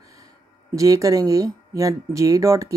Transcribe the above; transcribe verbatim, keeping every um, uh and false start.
जे करेंगे या J dot के।